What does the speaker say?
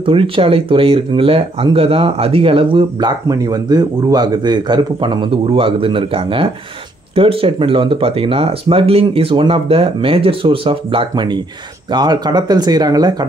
தொழிற்சாலை துறை இருக்குங்கள, அங்கே தான் அதிக அளவு பிளாக் மணி வந்து உருவாகுது, கருப்பு பணம் வந்து உருவாகுதுன்னு இருக்காங்க. தேர்ட் ஸ்டேட்மெண்ட்டில் வந்து பார்த்தீங்கன்னா smuggling is one of the major source of black money. கடத்தல் செய்கிறாங்கள,